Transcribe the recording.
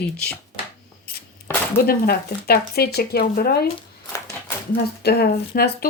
Річ. Будемо грати. Так, цей чек я обираю. Наступний.